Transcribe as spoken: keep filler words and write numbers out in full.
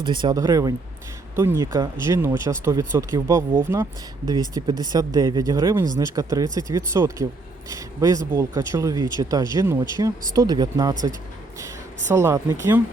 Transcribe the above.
шістдесят гривень. Туніка жіноча сто відсотків бавовна двісті п'ятдесят дев'ять гривень, знижка тридцять відсотків. Бейсболка чоловічі та жіночі сто дев'ятнадцять. Салатники.